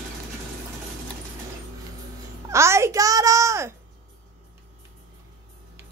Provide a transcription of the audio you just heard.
I got her!